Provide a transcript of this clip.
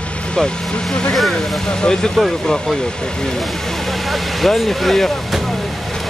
Так. Эти тоже проходят, как видите. Дальний приехал.